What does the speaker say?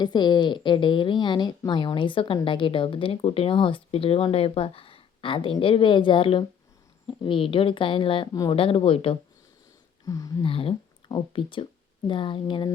ഇടയിൽ ഞാൻ മയോണൈസൊക്കെ ഉണ്ടാക്കിട്ടോ. അപ്പോൾ ഇതിന് കുട്ടീനെ ഹോസ്പിറ്റലിൽ കൊണ്ടുപോയപ്പോൾ അതിന്റെ ഒരു ബേജാറിലും വീഡിയോ എടുക്കാനുള്ള മൂഡ് അങ്ങോട്ട് പോയിട്ടോ. എന്നാലും ഒപ്പിച്ചു. ഇതാ ഇങ്ങനെ.